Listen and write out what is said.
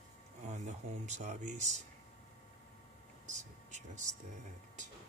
On the Holmes Hobbies. Let's adjust that.